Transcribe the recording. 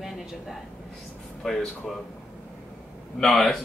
Advantage of that. Players Club. No, that's.